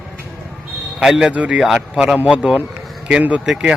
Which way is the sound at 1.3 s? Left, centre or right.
Centre.